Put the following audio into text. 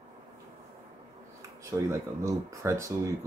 Shorty like a little pretzel. You